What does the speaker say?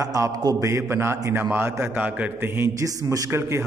आपको बेपनाह इनामात अता करते हैं। जिस मुश्किल के।